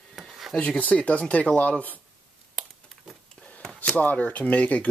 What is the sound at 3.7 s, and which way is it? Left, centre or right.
Speech, left.